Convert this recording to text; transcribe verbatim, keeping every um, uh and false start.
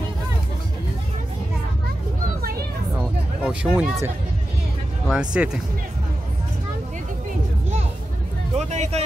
Au, au și undițe, lansete.